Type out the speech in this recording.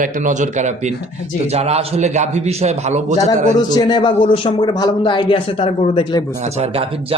একটা নজর কাড়া প্রিন্ট। তো যারা আসলে গাভী বিষয়ে ভালো বোঝে, যারা গরু চেনে বা গরুর সম্পর্কে ভালো মন্দ আইডিয়া আছে, তারা গরু দেখলেই বুঝতে আচ্ছা, আর গাভীর।